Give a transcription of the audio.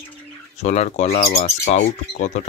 ছোলার কলা বা স্প্রাউট কতটা।